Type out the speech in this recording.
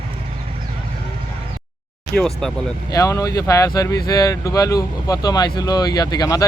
কি অবস্থা বলেন? এখন ওই যে ফায়ার সার্ভিসের ডুবালু প্রথম আইছিল ইয়া থেকে মাদার।